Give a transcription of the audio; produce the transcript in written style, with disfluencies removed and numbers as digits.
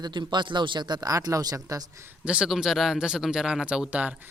तर तुम्ही 5 लावू शकतात, 8 लावू शकतात, जसं तुमचं रान, जसं तुमच्या रानाचा उतार.